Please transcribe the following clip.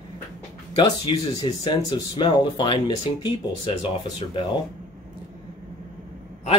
Gus uses his sense of smell to find missing people, says Officer Bell. I